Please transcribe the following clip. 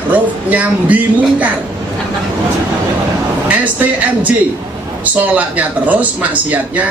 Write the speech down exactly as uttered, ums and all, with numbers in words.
Ma'ruf nyambi mungkar. S T M J, sholatnya terus, maksiatnya.